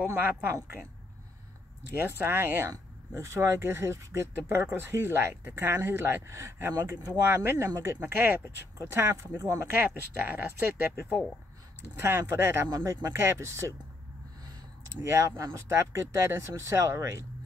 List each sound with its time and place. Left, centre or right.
0.1 s speech: right
1.9 s speech: right
9.7 s speech: right
12.0 s speech: right
12.7 s speech: right
15.0 s speech: right